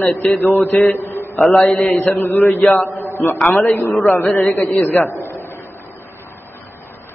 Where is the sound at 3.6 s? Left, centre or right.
Left.